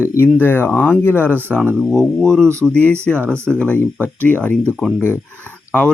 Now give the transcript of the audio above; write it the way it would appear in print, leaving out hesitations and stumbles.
இந்த ஆங்கில அரசானது ஒவ்வொரு சுதேசி அரசுகளையும் பற்றி அறிந்து கொண்டு.